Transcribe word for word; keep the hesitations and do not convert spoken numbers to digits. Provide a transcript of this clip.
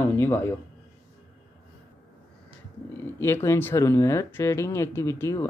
हुने भयो। एको एन्सर हुने भयो ट्रेडिङ एक्टिभिटी।